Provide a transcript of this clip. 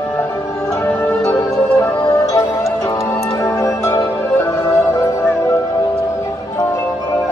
(no speech)